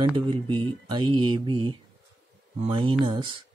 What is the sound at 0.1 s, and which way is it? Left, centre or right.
Speech, centre.